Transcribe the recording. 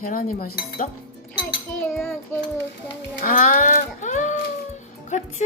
계란이 맛있어? 아, 같이.